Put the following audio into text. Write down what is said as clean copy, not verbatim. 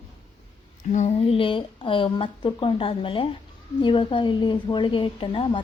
ಇಲ್ಲಿ ಮತ್ತೆ ತುರ್ಕೊಂಡಾದಮೇಲೆ ಇವಾಗ ಇಲ್ಲಿ ಹೋಳಿಗೆ ಹಿಟ್ಟನ್ನು.